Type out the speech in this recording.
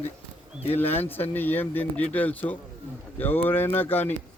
ఈ ల్యాండ్స్ అన్ని ఏం దీని డీటెయిల్స్ ఎవరైనా కానీ.